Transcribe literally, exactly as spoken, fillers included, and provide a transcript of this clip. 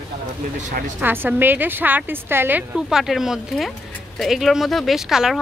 আচ্ছা, মেয়েদের শার্ট স্টাইলের টু পার্টের মধ্যে, তো এগুলোর মধ্যেও বেশ কালার।